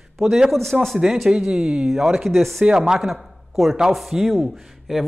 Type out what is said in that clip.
Poderia acontecer um acidente aí de a hora que descer a máquina cortar o fio,